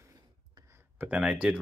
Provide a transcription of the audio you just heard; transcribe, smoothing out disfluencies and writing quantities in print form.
But then I did